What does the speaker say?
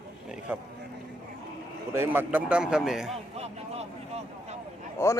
นี่ครับ ผู้ใดมักดำๆครับนี่ อ๋อ